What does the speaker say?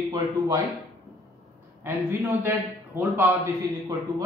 Equal to y, and we know that whole power this is equal to 1.